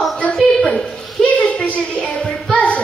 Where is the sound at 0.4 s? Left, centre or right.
Centre.